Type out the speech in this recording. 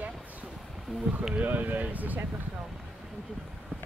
Jetzt schon. Ja, ich weiß. Es ist einfach so. Und du